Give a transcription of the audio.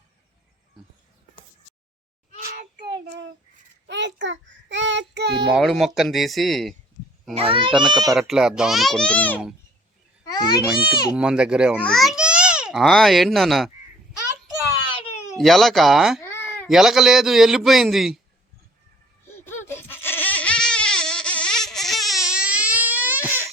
ఈ మామిడి మొక్కను తీసి మా ఇంటనక పెరట్లో వేద్దాం అనుకుంటున్నాం. ఇది మా ఇంటి గుమ్మం దగ్గరే ఉంది ఇది. ఏంటి నాన్న? ఎలక? ఎలక లేదు, వెళ్ళిపోయింది.